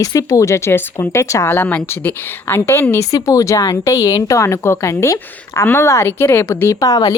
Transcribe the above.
నిశి పూజ చేసుకుంటే చాలా మంచిది. అంటే నిశి పూజ అంటే ఏంటో అనుకోకండి. అమ్మవారికి రేపు దీపావళి.